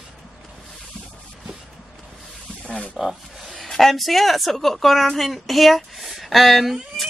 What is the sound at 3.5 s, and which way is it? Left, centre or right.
A woman's voice, centre.